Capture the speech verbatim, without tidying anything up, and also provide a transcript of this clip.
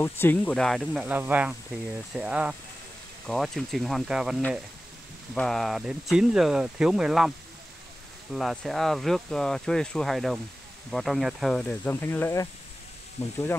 Chính của đài Đức Mẹ La Vang thì sẽ có chương trình hoan ca văn nghệ, và đến chín giờ thiếu mười lăm là sẽ rước Chúa Giêsu Hài Đồng vào trong nhà thờ để dâng thánh lễ mừng Chúa Giáng.